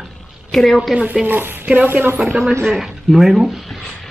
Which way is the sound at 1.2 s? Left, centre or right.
Right.